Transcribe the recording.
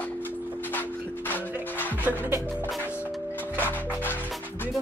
Mijn nek.